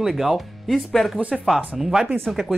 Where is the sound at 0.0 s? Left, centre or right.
Centre.